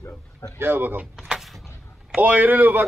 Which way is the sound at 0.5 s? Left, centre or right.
Right.